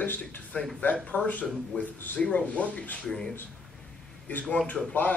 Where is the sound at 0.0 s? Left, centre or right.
Left.